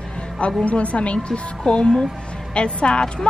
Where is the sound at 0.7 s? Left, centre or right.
Left.